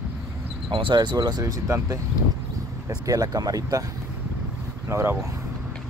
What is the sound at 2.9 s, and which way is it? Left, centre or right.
Speech, right.